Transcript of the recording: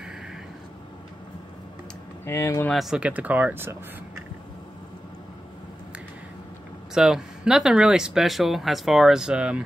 And one last look at the car itself. So, nothing really special as far as